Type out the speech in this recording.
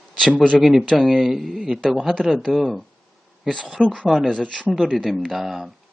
진보적인 입장에 있다고 하더라도 서로 그 안에서 충돌이 됩니다.